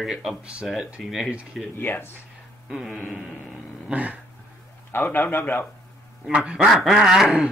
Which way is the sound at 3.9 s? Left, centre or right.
Right.